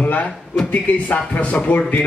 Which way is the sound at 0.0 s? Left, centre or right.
Left.